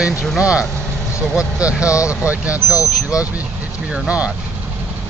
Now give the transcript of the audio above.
Or not. So what the hell if I can't tell if she loves me, hates me or not?